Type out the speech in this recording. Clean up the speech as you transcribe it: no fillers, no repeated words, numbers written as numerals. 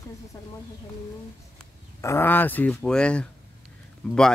Sus almuerzos a mis niños. Ah, sí, pues. Va.